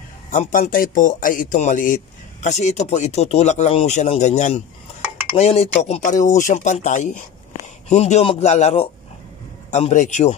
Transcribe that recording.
Ang pantay po ay itong maliit. Kasi ito po, itutulak lang mo siya ng ganyan. Ngayon ito, kung pareho siyang pantay, hindi ho maglalaro ang brake shoe.